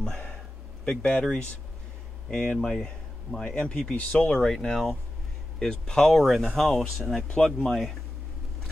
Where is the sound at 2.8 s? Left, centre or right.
Centre.